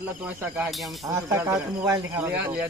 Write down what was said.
मतलब तुम ऐसा कहा कि हम हाँ, ऐसा कहा तो मोबाइल दिखा। लिया।